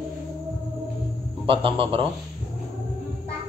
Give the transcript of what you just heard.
4 tambah berapa? 4.